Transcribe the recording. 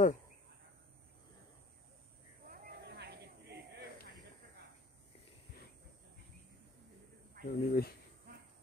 ভাই।